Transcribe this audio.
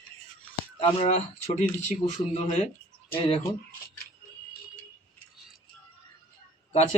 আপনারা ছড়িয়ে দিচ্ছি খুব সুন্দর হয়ে। এই দেখুন গাছে।